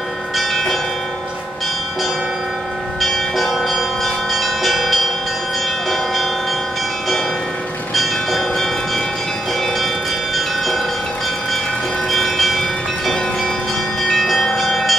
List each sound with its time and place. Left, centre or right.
3.0 s church bell: centre
7.9 s church bell: centre
12.1 s church bell: centre
14.0 s bell: centre